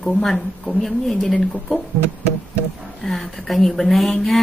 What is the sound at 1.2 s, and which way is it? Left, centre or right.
Speech, centre.